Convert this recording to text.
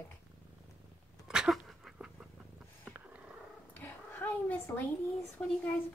Hi, Miss Ladies. What are you guys